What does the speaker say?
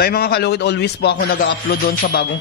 Ay mga kalugit, always po ako nag-upload doon sa bagong